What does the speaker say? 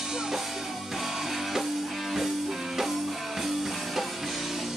(no speech)